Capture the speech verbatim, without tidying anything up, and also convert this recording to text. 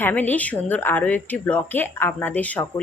Family সুন্দর আরও একটি ব্লকে আপনাদের সকল।